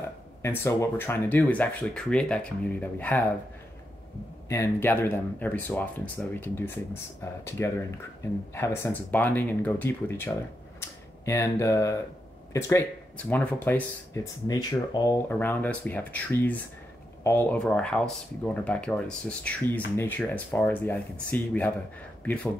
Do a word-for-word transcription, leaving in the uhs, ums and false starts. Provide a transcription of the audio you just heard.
And so what we're trying to do is actually create that community that we have and gather them every so often so that we can do things uh, together and, and have a sense of bonding and go deep with each other. And uh, it's great. It's a wonderful place. It's nature all around us. We have trees all over our house. If you go in our backyard, it's just trees and nature as far as the eye can see. We have a beautiful